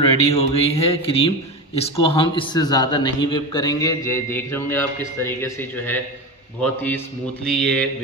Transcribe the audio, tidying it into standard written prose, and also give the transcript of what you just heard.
Ready हो गई है क्रीम। इसको हम इससे ज़्यादा नहीं व्हिप करेंगे। ये देख रहे होंगे आप किस तरीके से जो है बहुत ही स्मूथली ये।